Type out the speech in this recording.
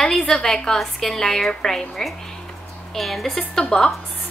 Elizavecca Skin Liar Primer. And this is the box.